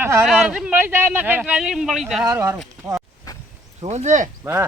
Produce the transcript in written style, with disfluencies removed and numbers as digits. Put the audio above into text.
હારું, હારું. આજે મળી જાય ને કે કાલે મળી જાય. હારું હારું. સોલજે. હા.